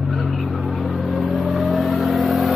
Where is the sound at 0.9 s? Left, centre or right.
Centre.